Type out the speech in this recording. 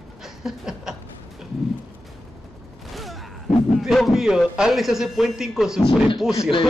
Dios mío, Alex hace puenting con su prepucio.